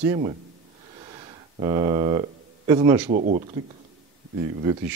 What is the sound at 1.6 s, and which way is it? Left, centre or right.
Speech, centre.